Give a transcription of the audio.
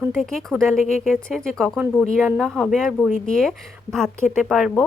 এখন থেকে ক্ষুধা লেগে গেছে যে কখন ভুড়ি রান্না হবে আর ভুড়ি দিয়ে ভাত খেতে পারবো।